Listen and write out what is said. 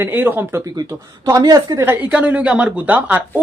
এইরকম টপিক হইতো। তো আমি আজকে দেখাই, ইখান অইলো গিয়া আমার গুদাম, আর